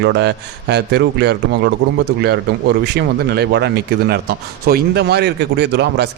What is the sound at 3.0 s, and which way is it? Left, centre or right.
A man's voice, right.